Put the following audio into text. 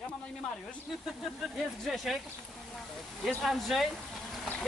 Ja mam na imię Mariusz. Jest Grzesiek. Jest Andrzej.